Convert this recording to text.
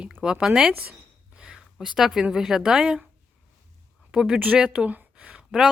Клапанець. Ось так він виглядає по бюджету.